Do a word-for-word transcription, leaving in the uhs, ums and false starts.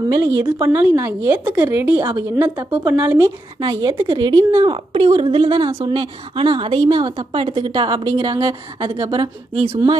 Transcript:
மேலே எது பண்ணாலும் நான் ஏற்றுக்க ரெடி, அவள் என்ன தப்பு பண்ணாலுமே நான் ஏற்றுக்க ரெடின்னு அப்படி ஒரு இதில் தான் நான் சொன்னேன், ஆனால் அதையுமே அவள் தப்பாக எடுத்துக்கிட்டா அப்படிங்கிறாங்க. அதுக்கப்புறம் நீ சும்மா